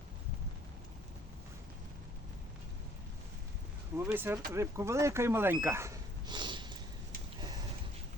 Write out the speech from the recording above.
Ловися рибку велика і маленька.